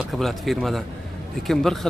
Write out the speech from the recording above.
Bo'ladi firmadan. Lekin bir xil.